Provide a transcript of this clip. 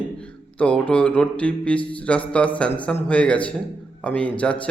তো রোডটি পিচ রাস্তা স্যাংশন হয়ে গেছে। আমি যাচ্ছি।